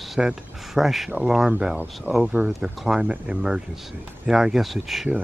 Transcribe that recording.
Sent fresh alarm bells over the climate emergency. Yeah, I guess it should.